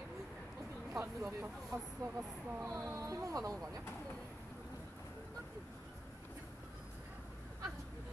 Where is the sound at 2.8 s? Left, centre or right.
Right.